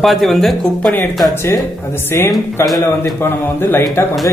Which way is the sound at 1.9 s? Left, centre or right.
Left.